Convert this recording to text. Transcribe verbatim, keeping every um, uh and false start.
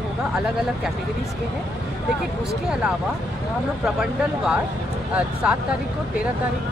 होगा, अलग अलग कैटेगरीज के हैं। लेकिन उसके अलावा हम लोग प्रमंडलवार सात तारीख को, तेरह तारीख।